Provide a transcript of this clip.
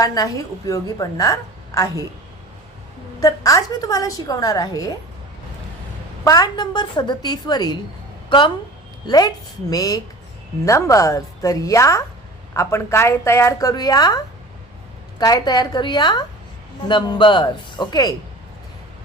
सर्वांनाही उपयोगी पडणार आहे. तर आज मी तुम्हाला शिकवणार आहे पान नंबर 37 वरील "Come, let's make numbers". तर या, आपण काय तयार करूया? काय तयार करूया? नंबर्स. ओके.